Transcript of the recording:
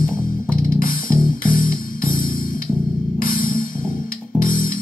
(no speech)